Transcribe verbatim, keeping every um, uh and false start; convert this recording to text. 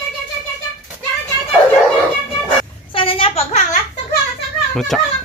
上咱家宝炕来，上炕了，上炕了，我扎。